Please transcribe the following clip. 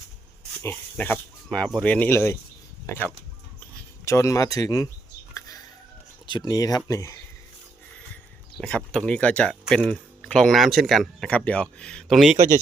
นี่นะครับ มาบริเวณนี้เลยนะครับ จนมาถึง จุดนี้นะครับนี่ นะครับ ตรงนี้ก็จะเป็นคลองน้ำเช่นกันนะครับ เดี๋ยวตรงนี้ก็จะ